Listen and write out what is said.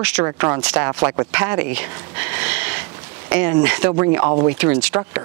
Director on staff, like with Patty, and they'll bring you all the way through instructor.